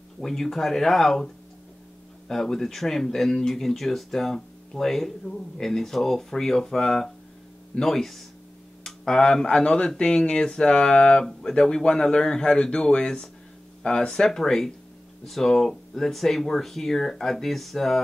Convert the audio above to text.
When you cut it out with the trim, then you can just play it and it's all free of noise. Another thing is that we want to learn how to do is separate. So let's say we're here at this